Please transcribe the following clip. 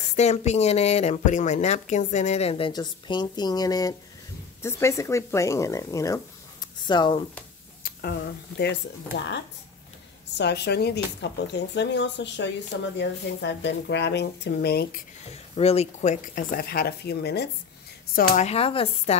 Stamping in it and putting my napkins in it and then just painting in it, just basically playing in it, you know. So there's that. So I've shown you these couple of things. Let me also show you some of the other things I've been grabbing to make really quick as I've had a few minutes. So I have a stack.